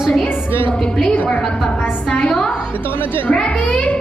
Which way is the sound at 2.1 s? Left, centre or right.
Left.